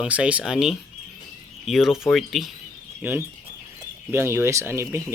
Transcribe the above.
Ang size ani Euro 40. Yun. Bi ang US ani bi.